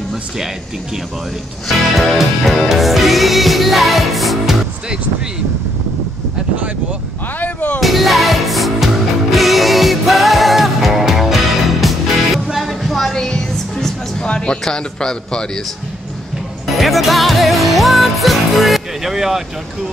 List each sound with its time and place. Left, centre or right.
2.0 s music: centre
7.3 s speech: left
7.8 s music: centre
13.1 s music: centre
14.2 s a sound: left
14.6 s a man's voice: centre
16.7 s music: centre